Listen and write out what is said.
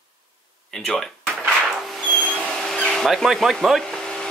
Enjoy. Mike, Mike, Mike, Mike!